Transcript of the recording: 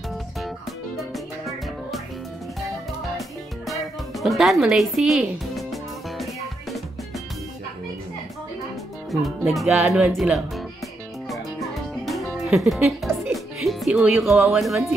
Puntahan mo, Lacey. Nag-aanuhan sila. Si Uyo, kawawa naman si